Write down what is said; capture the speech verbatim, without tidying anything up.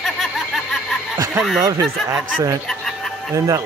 I love his accent and that.